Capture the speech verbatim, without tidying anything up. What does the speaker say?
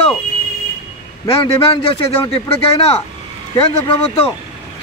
మేము డిమాండ్ చేసేది ఏమిటి, ఇప్పటికైనా కేంద్ర ప్రభుత్వం.